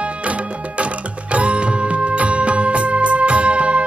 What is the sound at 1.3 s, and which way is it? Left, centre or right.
Music, right.